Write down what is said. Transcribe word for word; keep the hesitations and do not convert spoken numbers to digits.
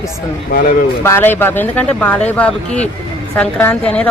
అనిపిస్తుంది. బాలయ్య బాబు గారు. బాలయ్య బాబు, ఎందుకంటే బాలయ్య బాబుకి సంక్రాంతి అనేది.